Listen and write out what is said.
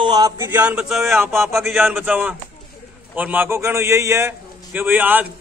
वो आपकी जान बचावे, आप आपा की जान बचावा। और माँ को कहना यही है कि भाई आज।